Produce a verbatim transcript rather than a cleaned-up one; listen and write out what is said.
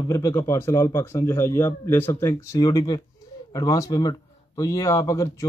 नब्बे रुपये का पार्सल आल पाकिस्तान जो है ये आप ले सकते हैं सी ओ डी पे, एडवांस पेमेंट। तो ये आप अगर।